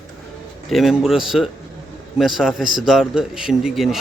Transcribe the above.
Demin burası mesafesi dardı. Şimdi geniş.